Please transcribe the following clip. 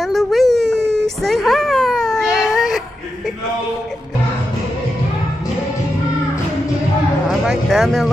Louise, say hi. All right, Thelma and